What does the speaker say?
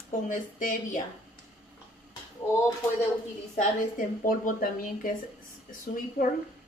Con stevia. O puede utilizar este en polvo también, que es Sweeper.